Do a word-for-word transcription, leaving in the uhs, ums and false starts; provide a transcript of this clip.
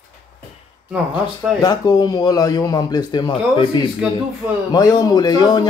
Nu, asta e. Dacă omul ăla, eu m-am blestemat pe Că zis Biblie. Că după Măi, omule, eu.